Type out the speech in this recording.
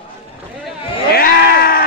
Yeah!